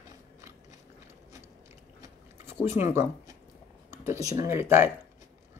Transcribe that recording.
Вкусненько. Тут еще на меня летает.